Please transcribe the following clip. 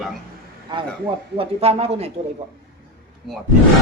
หลัง ครับ งวดที่ผ่านมาเพิ่นให้ตัวใดก่อน งวดที่ผ่